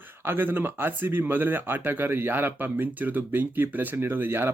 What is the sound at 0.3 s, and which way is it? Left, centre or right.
Speech, right.